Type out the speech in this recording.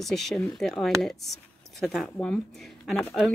Position the eyelets for that one, and I've only